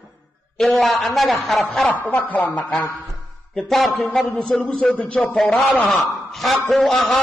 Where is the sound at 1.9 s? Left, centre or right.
Left.